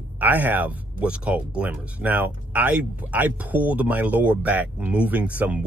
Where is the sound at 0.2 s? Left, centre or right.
Centre.